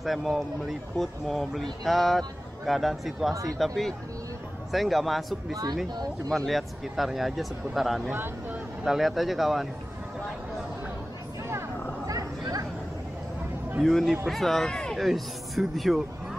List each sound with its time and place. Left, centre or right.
0.0 s speech: centre
6.3 s speech: centre
8.1 s speech: right
8.8 s speech: centre
12.1 s a sound: right
13.8 s speech: centre